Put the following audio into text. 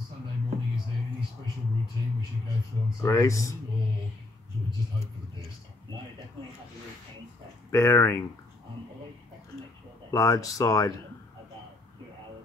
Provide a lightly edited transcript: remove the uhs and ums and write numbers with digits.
Sunday morning, is there any special routine we should go through on Sunday Grease. morning, or do we just hope for the best? No, definitely have a routine set. Bearing. Always check and make sure that Large side. About 2 hours.